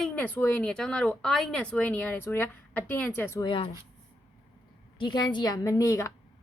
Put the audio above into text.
နဲ့ဆွဲနေကျောင်းသားတို့ I နဲ့ဆွဲနေရတယ်ဆိုတော့အတင်းအကျပ်ဆွဲရတာ။ဒီခန်းကြီးကမနေ့က။